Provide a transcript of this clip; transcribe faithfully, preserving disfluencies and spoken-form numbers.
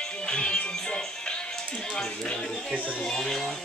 You know, he makes him sick. Is they, are they kicking along all right?